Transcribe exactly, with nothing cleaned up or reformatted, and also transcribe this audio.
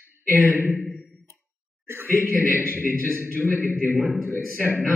And they can actually just do it if they want to, except now.